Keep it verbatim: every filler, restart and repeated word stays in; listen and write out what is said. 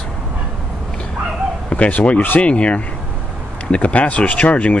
Okay, so what you're seeing here, the capacitor is charging, which